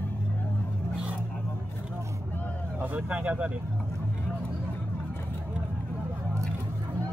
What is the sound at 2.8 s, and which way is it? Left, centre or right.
Speech, centre.